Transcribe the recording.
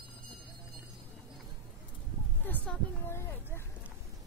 Ia shopping mall aja.